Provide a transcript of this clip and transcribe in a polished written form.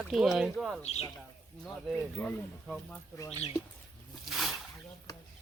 কি হয়।